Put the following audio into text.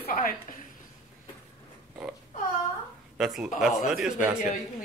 Fine. That's Lydia's basket.